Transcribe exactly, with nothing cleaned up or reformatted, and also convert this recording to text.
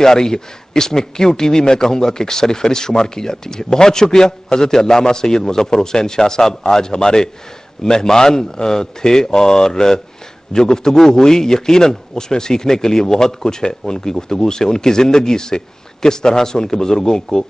आ रही है, इसमें Q T V मैं कहूंगा कि एक सर फहरिस्त शुमार की जाती है। बहुत शुक्रिया। हज़रत अल्लामा सैयद मुज़फ़्फ़र हुसैन शाह साहब आज हमारे मेहमान थे और जो गुफ्तगू हुई यकीनन उसमें सीखने के लिए बहुत कुछ है उनकी गुफ्तगू से, उनकी ज़िंदगी से, किस तरह से उनके बुज़ुर्गों को।